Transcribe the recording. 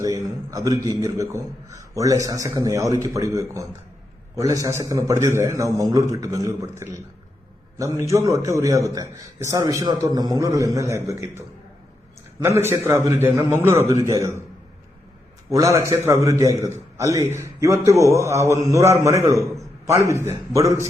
ಏನು, ಅಭಿವೃದ್ಧಿ ಹೆಂಗಿರಬೇಕು, ಒಳ್ಳೆ ಶಾಸಕನ ಯಾವ ರೀತಿ ಪಡಿಬೇಕು ಅಂತ. ಒಳ್ಳೆ ಶಾಸಕನ ಪಡೆದಿದ್ರೆ ನಾವು ಮಂಗಳೂರು ಬಿಟ್ಟು ಬೆಂಗಳೂರು ಬರ್ತಿರ್ಲಿಲ್ಲ. ನಮ್ಗೆ ನಿಜವಾಗ್ಲೂ ಹೊಟ್ಟೆ ಉರಿಯಾಗುತ್ತೆ. ಎಸ್.ಆರ್. ವಿಶ್ವನಾಥ್ ಅವ್ರು ನಮ್ಮ ಮಂಗಳೂರಲ್ಲಿ MLA ಆಗಬೇಕಿತ್ತು. ನನ್ನ ಕ್ಷೇತ್ರ ಅಭಿವೃದ್ಧಿ ಆಗಿ ನಮ್ಮ ಮಂಗಳೂರು ಅಭಿವೃದ್ಧಿ ಆಗೋದು, ಉಳ್ಳಾಲ ಕ್ಷೇತ್ರ ಅಭಿವೃದ್ಧಿ ಆಗಿರೋದು. ಅಲ್ಲಿ ಇವತ್ತಿಗೂ ಆ ಒಂದು ನೂರಾರು ಮನೆಗಳು ಪಾಳು ಬಿದ್ದಿದೆ, ಬಡವರಿಗೆ.